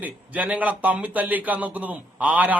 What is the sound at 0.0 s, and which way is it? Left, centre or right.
A man's voice, right.